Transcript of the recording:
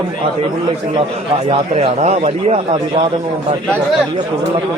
ടേബിളിലേക്കുള്ള യാത്രയാണ്. വലിയ വിവാദങ്ങളുണ്ടാക്കിയ വലിയ പുകളൊക്കെ.